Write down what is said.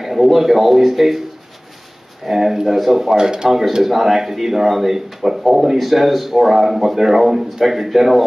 And look at all these cases. And so far, Congress has not acted either on what Albany says or on what their own Inspector General.